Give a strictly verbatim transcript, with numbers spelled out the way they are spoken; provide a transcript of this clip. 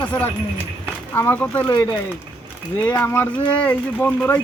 কাছে রাখবো। আমার কথা হলো এটাই যে আমার যে এই যে বন্ধুরাই।